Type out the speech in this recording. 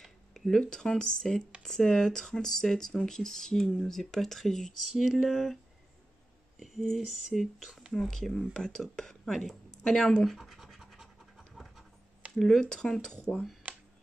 Le 37, 37, donc ici, il nous est pas très utile. Et c'est tout. Ok, bon, pas top. Allez, allez, un bon. Le 33.